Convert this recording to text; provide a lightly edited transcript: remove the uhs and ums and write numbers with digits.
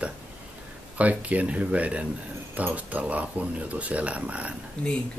Että kaikkien hyveiden taustalla on kunnioitus elämään. Niin.